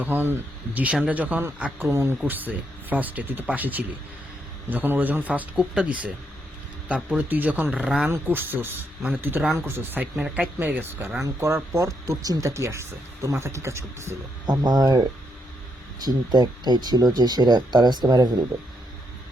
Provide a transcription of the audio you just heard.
যখন জিশানরা যখন আক্রমণ করছে ফার্স্টে, তুই তো পাশে ছিলি, যখন ওরা যখন ফার্স্ট কোপটা দিছে, তারপরে তুই যখন রান করছস, মানে তুই তো রান করছস, সাইড মেরে কাইট মেরে গেছিস, রান করার পর তোর চিন্তা কি আসছে, তোর মাথা কি কাজ করতেছিল? আমার চিন্তা একটাই ছিল যে তারা আজকে মেরে ফেলবে।